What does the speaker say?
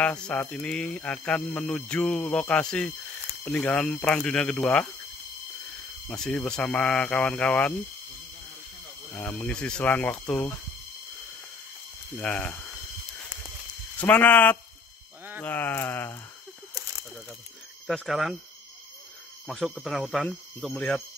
Saat ini akan menuju lokasi peninggalan Perang Dunia Kedua. Masih bersama kawan-kawan, nah, mengisi selang waktu. Nah, semangat. Nah, kita sekarang masuk ke tengah hutan untuk melihat.